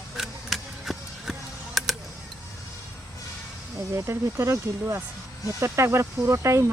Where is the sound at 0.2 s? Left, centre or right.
Centre.